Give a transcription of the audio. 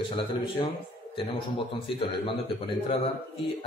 A la televisión tenemos un botoncito en el mando que pone entrada y